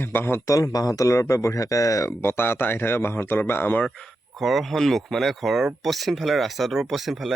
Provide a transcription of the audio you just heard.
বাঁহৰ তল, বাঁহৰ তলৰ পৰা বঢ়িয়াকৈ বতাহ এটা আহি থাকে বাঁহৰ তলৰ পৰা। আমাৰ ঘৰৰ সন্মুখ, মানে ঘৰৰ পশ্চিম ফালে, ৰাস্তাটোৰ পশ্চিম ফালে।